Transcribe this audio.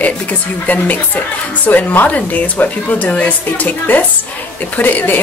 Because you then mix it. So in modern days, what people do is they take this, they put it, they